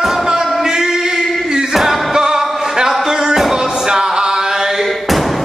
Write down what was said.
On my knees at the riverside.